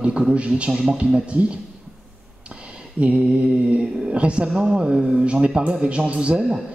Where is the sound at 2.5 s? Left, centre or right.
Right.